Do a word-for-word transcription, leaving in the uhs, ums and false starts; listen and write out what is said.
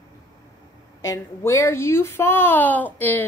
And where you fall in